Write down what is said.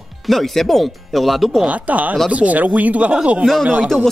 Não, isso é bom. É o lado bom. Ah, tá. É o lado bom. Isso era o ruim do carro novo. Não, então.